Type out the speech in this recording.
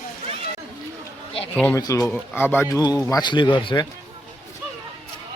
જો મિત્રો, આ બાજુ માછલી ઘર છે.